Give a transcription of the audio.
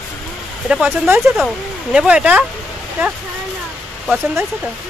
এটা পছন্দ হয়েছে তো? নেবো এটা? এটা পছন্দ হয়েছে তো?